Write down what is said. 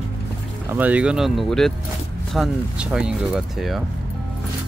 아마 이거는 우레탄 창인 것 같아요.